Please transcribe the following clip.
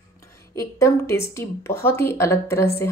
एकदम टेस्टी, बहुत ही अलग तरह से।